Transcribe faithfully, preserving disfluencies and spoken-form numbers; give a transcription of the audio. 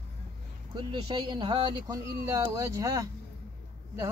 Kullu şeyin halikun illa vecheh.